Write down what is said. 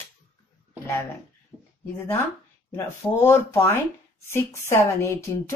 11. இதுதான் 4.678 into.